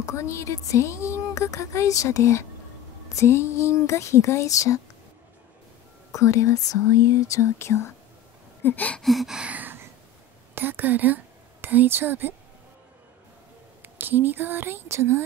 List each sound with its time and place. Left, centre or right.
0.0 s speech: left
6.1 s speech: left
8.6 s gasp: left
9.0 s gasp: centre
9.4 s a sound: right
10.5 s speech: right
13.8 s speech: right